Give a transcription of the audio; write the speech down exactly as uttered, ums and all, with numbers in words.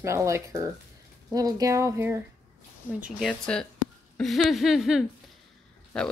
Smell like her little gal here when she gets it. That